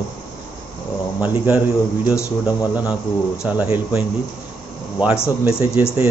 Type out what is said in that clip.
మల్లి గారి వీడియోస్ చూడడం వల్ల నాకు చాలా హెల్ప్ అయింది. వాట్సాప్ మెసేజ్ చేస్తే.